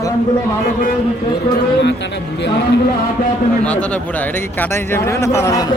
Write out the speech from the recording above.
মাথাটা বুড়া। এটা কি কাটা হিসেবে নেবেন না পালার জন্য?